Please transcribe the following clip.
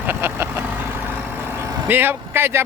นี่ครับใกล้จะ